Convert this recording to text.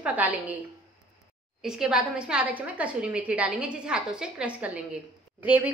पका लेंगे। इसके बाद हम इसमें आधा चम्मच कसूरी मेथी डालेंगे, जिसे हाथों से क्रश कर लेंगे। ग्रेवी।